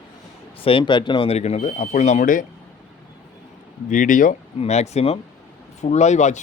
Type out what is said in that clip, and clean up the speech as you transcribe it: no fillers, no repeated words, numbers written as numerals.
Same pattern വന്നിരിക്കുന്നത്. അപ്പോൾ നമ്മുടെ വീഡിയോ മാക്സിമം ഫുള്ളായി വാച്ച്.